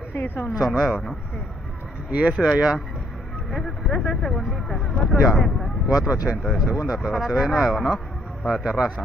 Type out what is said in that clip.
Sí, son nuevos. Son nuevos, ¿no? Sí. ¿Y ese de allá? Ese es de segundita, 480. Ya, 480 de segunda, pero se ve nuevo, ¿no? Para terraza.